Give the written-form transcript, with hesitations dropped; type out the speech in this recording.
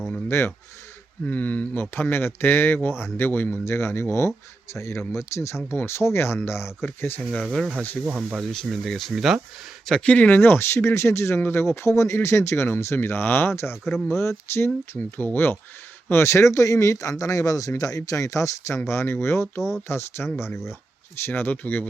나오는데요. 뭐 판매가 되고 안 되고 이 문제가 아니고, 자, 이런 멋진 상품을 소개한다, 그렇게 생각을 하시고 한번 봐주시면 되겠습니다. 자, 길이는요 11cm 정도 되고 폭은 1cm가 넘습니다. 자, 그런 멋진 중투호고요. 세력도 이미 단단하게 받았습니다. 입장이 5장 반이고요. 또 5장 반이고요. 신화도 2개.